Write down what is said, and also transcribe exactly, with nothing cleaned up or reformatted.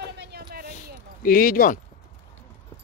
Így van.